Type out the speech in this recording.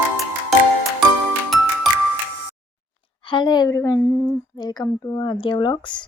Hello everyone, welcome to Aadhya vlogs.